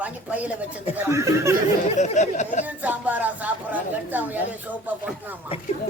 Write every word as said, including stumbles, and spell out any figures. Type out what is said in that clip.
வாங்கி பையில வச்சிருந்துக்கிறான். வெறும் சாம்பாரா சாப்பிட்றான்னு எடுத்து அவன் இலைய சோப்பா கொட்டினாமா.